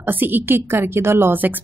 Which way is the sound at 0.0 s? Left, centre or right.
Right.